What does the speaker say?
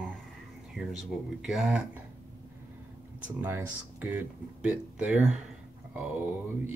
Here's what we got. It's a nice good bit there. Oh.